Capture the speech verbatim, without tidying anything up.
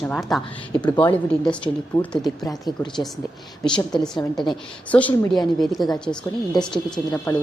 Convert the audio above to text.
వార్త ఇప్పుడు బాలీవుడ్ ఇండస్ట్రీని పూర్తి దిగ్భ్రాంతికి గురిచేసింది. విషయం తెలిసిన వెంటనే సోషల్ మీడియాని వేదికగా చేసుకుని ఇండస్ట్రీకి చెందిన పలువురు.